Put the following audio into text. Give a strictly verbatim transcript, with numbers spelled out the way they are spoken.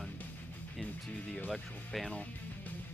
Into the electrical panel.